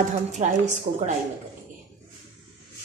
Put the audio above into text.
हम फ्राई इसको कढ़ाई में करेंगे।